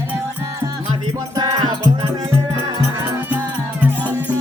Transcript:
మది బొంత బొంత.